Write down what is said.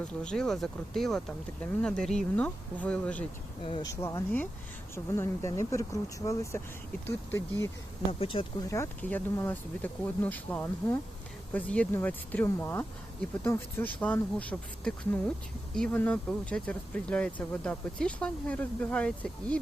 Розложила, закрутила там, так далі. Мені треба рівно виложити шланги, щоб воно ніде не перекручувалося. І тут тоді на початку грядки я думала собі таку одну шлангу поз'єднувати з трьома, і потім в цю шлангу, щоб втикнути, і воно, виходить, розподіляється вода по цій шлангі, розбігається і.